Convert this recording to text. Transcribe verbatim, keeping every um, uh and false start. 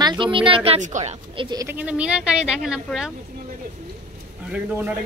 Multi মিনার কাজ করা। এই যে এটা কিন্তু মিনাকারি দেখেন আপুরা। এটা কিন্তু ওনাটা।